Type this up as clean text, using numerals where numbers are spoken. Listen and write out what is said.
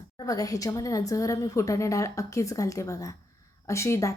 तर बघा ह्याच्यामध्ये ना जरा मी फुटाणे डाळ अख्खीच घालते बघा, अशी.